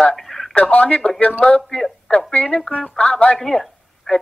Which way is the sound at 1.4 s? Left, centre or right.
Centre.